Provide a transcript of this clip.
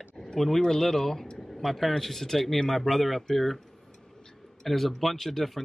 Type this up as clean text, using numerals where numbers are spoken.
When we were little, my parents used to take me and my brother up here, and there's a bunch of different